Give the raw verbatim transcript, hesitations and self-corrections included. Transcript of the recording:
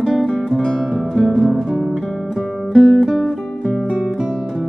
(no speech)